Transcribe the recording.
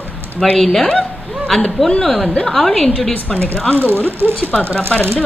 வழியில் அந்த பொண்ணு வந்து அவளை இன்ட்ரடியூஸ் பண்ணிக்கிறா. அங்கே ஒரு பூச்சி பார்க்குறா, பறந்து.